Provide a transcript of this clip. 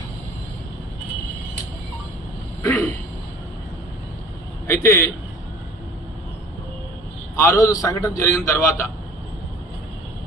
అయితే ఆ రోజు సంఘటన జరిగిన తర్వాత.